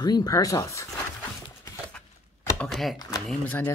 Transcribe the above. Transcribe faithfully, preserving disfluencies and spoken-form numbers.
Green parcels. Okay, my name is on this.